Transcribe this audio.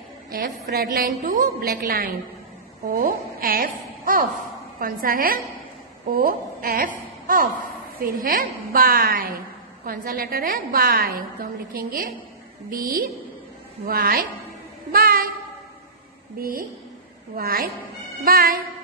F red line to black line, O F off. कौन सा है? O F off. फिर है बाय, कौन सा लेटर है? बाय। तो हम लिखेंगे B Y by, B Y by.